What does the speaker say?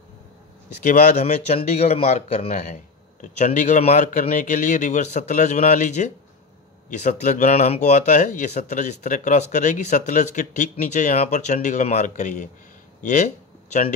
इसके बाद हमें चंडीगढ़ मार्क करना है। तो चंडीगढ़ मार्क करने के लिए रिवर सतलज बना लीजिए। ये सतलज बनाना हमको आता है। ये सतलज इस तरह क्रॉस करेगी। सतलज के ठीक नीचे यहाँ पर चंडीगढ़ मार्क करिए। ये चंडीगढ़।